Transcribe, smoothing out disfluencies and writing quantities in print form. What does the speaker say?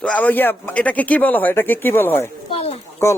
তো ইয়া, এটাকে কি বলা হয়? এটাকে কি বলা হয়? কলা।